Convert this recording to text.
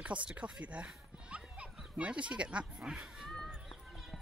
Costa Coffee there. Where did he get that from?